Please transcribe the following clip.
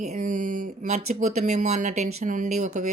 మర్చిపోతామేమో అన్న టెన్షన్ ఉండి ఒకవేళ.